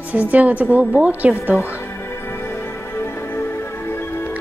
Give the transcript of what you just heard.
Сделать глубокий вдох.